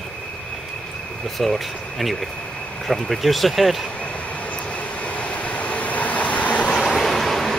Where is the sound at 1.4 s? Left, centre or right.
Centre.